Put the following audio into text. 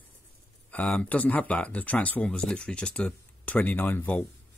Doesn't have that. The transformer is literally just a 29 volt.